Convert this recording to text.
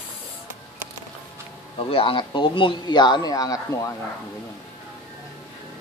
Bago iangat mo, huwag mo iangat mo, ha. Iangat mo ganyan.